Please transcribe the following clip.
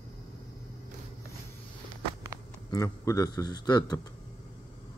Noh, kuidas ta siis töötab?